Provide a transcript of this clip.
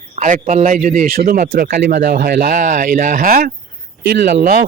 আরেক পাল্লায় যদি শুধুমাত্র কালিমা দেওয়া হয় লা ইলাহা ইল্লাল্লাহ।